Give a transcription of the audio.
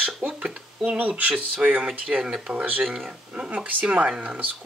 Опыт улучшить свое материальное положение, ну, максимально, насколько.